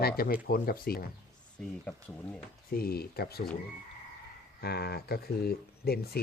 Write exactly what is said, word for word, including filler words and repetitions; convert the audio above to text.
น่าจะไม่พ้นกับสี่นะ สี่กับศูนย์เนี่ย สี่กับศูนย์อ่าก็คือเด่นสี่